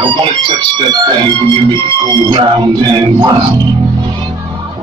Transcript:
I wanna touch that thing when you make it go round and round.